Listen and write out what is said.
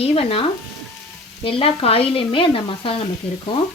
ஈவனாக எல்லா காயிலையுமே அந்த மசாலா நமக்கு இருக்கும்.